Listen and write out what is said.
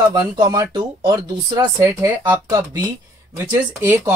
1, 2 और दूसरा सेट है आपका B which is a,